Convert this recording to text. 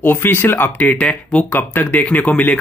Official update है वो कब तक देखने को मिलेगा।